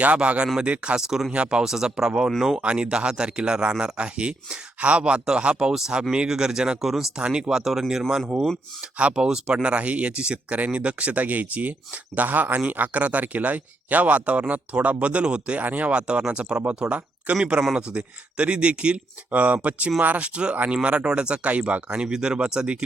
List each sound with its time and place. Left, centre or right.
0.0 s speech: right
0.9 s speech: centre
7.6 s speech: centre
8.8 s speech: right
9.1 s speech: right
15.6 s speech: right
15.9 s speech: right
19.3 s speech: right
21.4 s speech: right
21.8 s speech: right